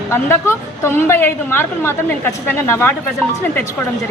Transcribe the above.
100కు 95 మార్కులు మాత్రం నేను ఖచ్చితంగా నా వార్డు ప్రజల నుంచి నేను తెచ్చుకోవడం జరిగింది.